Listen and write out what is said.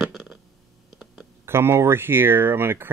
Come over here. I'm going to